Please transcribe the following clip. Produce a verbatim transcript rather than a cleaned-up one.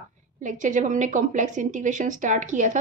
Lecture जब हमने complex integration start किया था।